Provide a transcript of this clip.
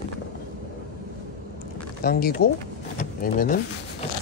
당기고 열면은.